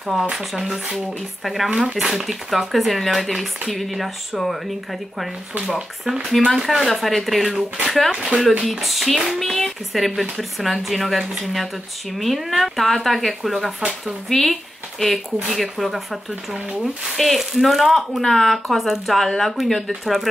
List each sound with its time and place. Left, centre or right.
0.1 s speech: centre
0.6 s speech: centre
1.7 s speech: right
2.0 s speech: centre
8.1 s speech: centre
8.6 s speech: centre